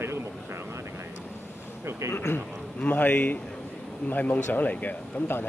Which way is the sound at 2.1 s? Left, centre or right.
Left.